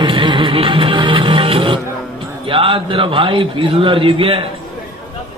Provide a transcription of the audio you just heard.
यार तेरा भाई 20,000 जीत गया।